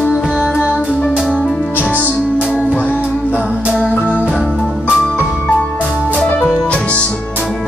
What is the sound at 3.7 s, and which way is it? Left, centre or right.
Organ, left.